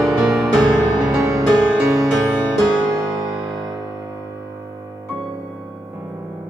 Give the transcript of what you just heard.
(no speech)